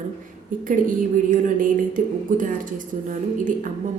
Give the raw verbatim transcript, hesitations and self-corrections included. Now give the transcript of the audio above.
ఇక్కడ ఈ వీడియోలో నేనైతే ఉగ్గు తయారు చేస్తున్నాను. ఇది అమ్మమ్మ.